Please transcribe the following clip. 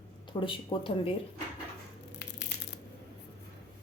थोडीशी कोथिंबीर.